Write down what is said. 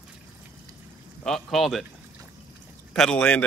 Oh, called it. Pedal landing.